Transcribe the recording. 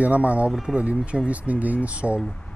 A manobra por ali, não tinha visto ninguém em solo.